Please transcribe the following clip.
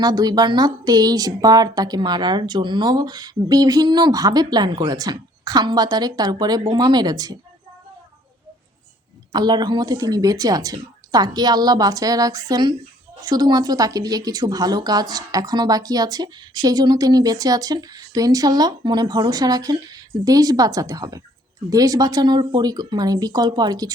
না দুইবার না, 23 বার তাকে মারার জন্য বিভিন্নভাবে প্ল্যান করেছেন। খাম্বা তারেক তার উপরে বোমা মেরেছে। আল্লাহর রহমতে তিনি বেঁচে আছেন, তাকে আল্লাহ বাঁচায় রাখছেন। শুধুমাত্র তাকে দিয়ে কিছু ভালো কাজ এখনও বাকি আছে, সেই জন্য তিনি বেঁচে আছেন। তো ইনশাল্লাহ মনে ভরসা রাখেন, দেশ বাঁচাতে হবে। দেশ বাঁচানোর মানে বিকল্প আর কিছু।